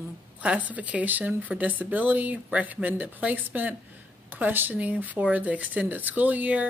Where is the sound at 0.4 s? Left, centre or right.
Centre.